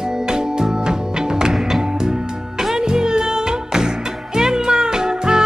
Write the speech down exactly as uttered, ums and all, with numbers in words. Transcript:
When he looks in my